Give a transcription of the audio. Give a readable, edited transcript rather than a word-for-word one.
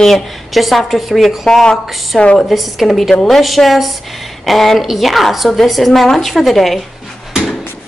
Just after 3 o'clock, so this is gonna be delicious. And yeah, so this is my lunch for the day.